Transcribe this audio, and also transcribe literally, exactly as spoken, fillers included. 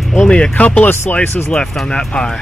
Only a couple of slices left on that pie.